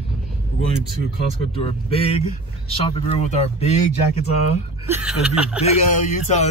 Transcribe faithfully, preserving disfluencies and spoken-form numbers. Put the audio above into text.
We're going to Costco to do our big shopping room with our big jackets on. Cause we big old Utah.